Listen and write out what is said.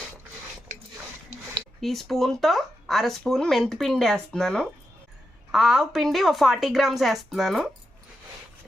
ఈ స్పూన్తో అర స్పూన్ మెంతిపిండి వేస్తున్నాను. ఆవు పిండి ఒక 40 గ్రామ్స్ వేస్తున్నాను.